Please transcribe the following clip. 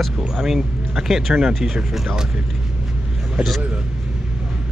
That's cool. I mean, I can't turn down t-shirts for $1.50. I just.